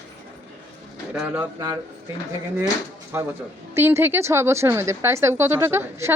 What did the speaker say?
এটা হলো আপনার 3 থেকে নিয়ে 6 বছর। 3 থেকে 6 বছরের মধ্যে। প্রাইস থাকবে কত টাকা?